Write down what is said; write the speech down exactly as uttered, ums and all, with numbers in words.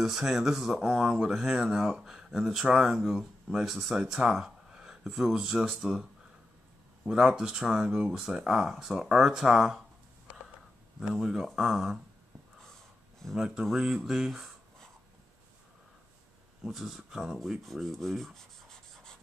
This hand, this is an arm with a hand out, and the triangle makes it say ta. If it was just a, without this triangle, it would say ah. So erta, then we go on. You make the reed leaf, which is kind of weak reed leaf.